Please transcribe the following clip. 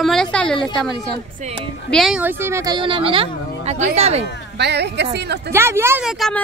Molestarle le estamos diciendo. Sí. Bien, hoy sí me cayó una, mira. Aquí está, ve. Vaya, ves que sí, no te... Ya viene, cámara.